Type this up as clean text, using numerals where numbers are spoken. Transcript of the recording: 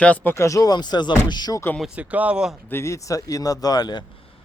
Зараз покажу вам все, запущу, кому цікаво, дивіться і надалі.